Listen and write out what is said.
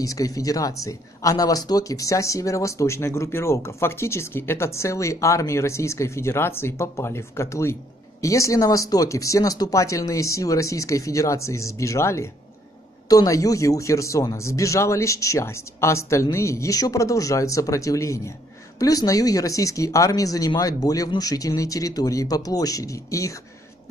Российской Федерации, а на востоке вся северо-восточная группировка. Фактически это целые армии Российской Федерации попали в котлы. И если на востоке все наступательные силы Российской Федерации сбежали, то на юге у Херсона сбежала лишь часть, а остальные еще продолжают сопротивление. Плюс на юге российские армии занимают более внушительные территории по площади, их